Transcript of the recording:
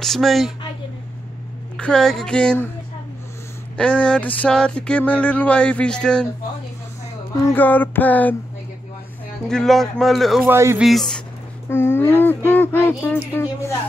It's me, Craig again, and I decided to get my little wavies done. And got a Pam. You like my little wavies? I need you to give me that.